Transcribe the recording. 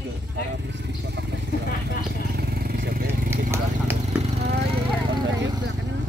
Orang mesti kotak sebelah kanan. Bisa be mungkin dibalik. Oh iya. Berarti. Sebelah kanan.